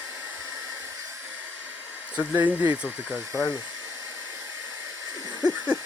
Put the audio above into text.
Це для індійців, ти кажеш, правильно?